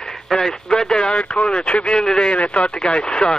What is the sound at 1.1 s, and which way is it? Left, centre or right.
Speech, left.